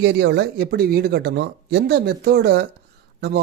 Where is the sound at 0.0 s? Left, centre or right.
Right.